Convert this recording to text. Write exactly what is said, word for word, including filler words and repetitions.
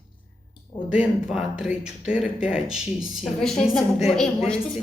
один, два, три, чотири, п'ять, шість, сім, Ви щось на букву вісім, дев'ять, «И» можете десять.